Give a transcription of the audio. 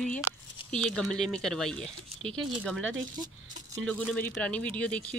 हुई है कि ये गमले में करवाई है, ठीक है। ये गमला देख लें, इन लोगों ने मेरी पुरानी वीडियो देखी।